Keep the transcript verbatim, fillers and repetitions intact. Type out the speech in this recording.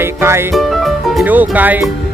ไก่ ไปดูไก่